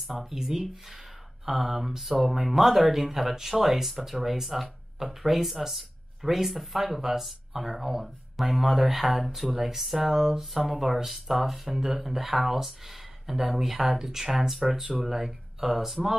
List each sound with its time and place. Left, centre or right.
0.0 s speech: centre